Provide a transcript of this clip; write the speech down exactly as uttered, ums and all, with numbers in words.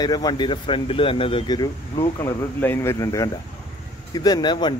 വണ്ടിയുടെ ഫ്രണ്ടിൽ തന്നെ ഇതൊക്കെ ഒരു ബ്ലൂ കളർ ഒരു ലൈൻ വരുന്നുണ്ട് കണ്ട. ഇത് തന്നെ വണ്ടി.